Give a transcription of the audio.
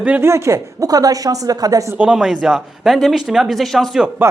Öbürü diyor ki bu kadar şanssız ve kadersiz olamayız ya. Ben demiştim ya, bize şans yok. Bak.